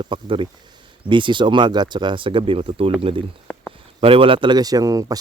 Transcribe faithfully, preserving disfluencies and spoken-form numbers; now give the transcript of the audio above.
Factory. Busy sa umaga at saka sa gabi matutulog na din. Pare wala talaga siyang.